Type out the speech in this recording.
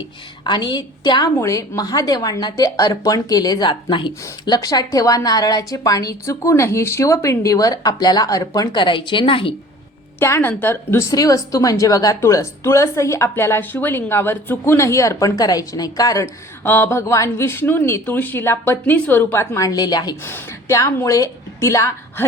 आणि त्यामुळे महादेवांना ते अर्पण केले जात नाही. लक्षात ठेवा, नारळाचे पाणी चुकूनही शिवपिंडीवर आपल्याला अर्पण करायचे नाही. त्यानंतर दुसरी वस्तू म्हणजे बघा तुळस. तुळसही आपल्याला शिवलिंगावर चुकूनही अर्पण करायची नाही, कारण भगवान विष्णूंनी तुळशीला पत्नी स्वरूपात मांडलेले आहे, त्यामुळे तिला.